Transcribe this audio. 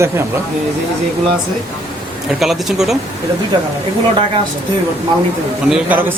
দেখে আমরা। এই যে এগুলো আছে। আর কালার দিচ্ছেন কয়টা? এটা দুইটা কালার। এগুলো ঢাকা আসতে হবে, মাল নিতে হবে। মানে কারো।